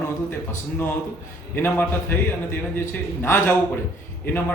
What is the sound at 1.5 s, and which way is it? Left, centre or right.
A man's voice, left.